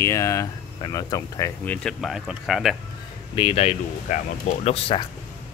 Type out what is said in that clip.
Phải nói tổng thể nguyên chất bãi còn khá đẹp, đi đầy đủ cả một bộ đốc sạc.